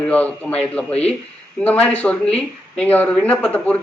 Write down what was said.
மையத்தில் போய் இந்த மாதிரி சொல்லி நீங்கள் ஒரு விண்ணப்பத்தை பூர்த்தி.